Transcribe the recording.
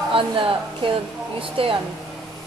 On the, Caleb, you stay on.